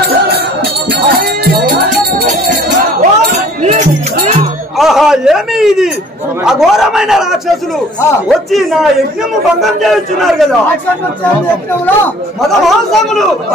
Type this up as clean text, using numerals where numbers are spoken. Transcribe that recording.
ఆహా, ఏమి ఇది? అఘోరమైన రాక్షసులు వచ్చి నా యజ్ఞము భంగం చేస్తున్నారు కదా. మదమాంసములు.